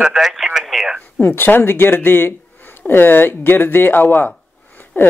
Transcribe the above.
لە دایکی من نییە. چەند گردی ئەوە.